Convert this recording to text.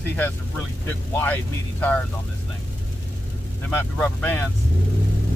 He has some really big, wide, meaty tires on this thing. They might be rubber bands.